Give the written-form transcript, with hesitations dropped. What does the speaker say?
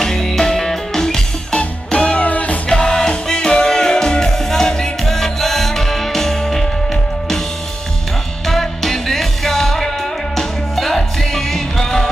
Me. Blue sky, the earth, 90 dreadlock, Indica, sativa.